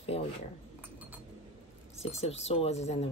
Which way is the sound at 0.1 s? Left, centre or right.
Left.